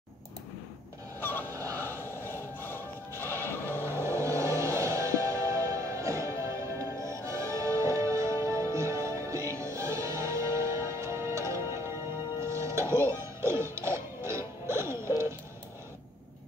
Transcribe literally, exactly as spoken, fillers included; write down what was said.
(no speech)